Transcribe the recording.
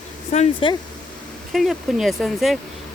선셀, 캘리포니아 선셀.